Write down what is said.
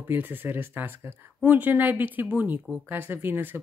Copil să se răstească: Unde naibii ți bunicul, ca să vină să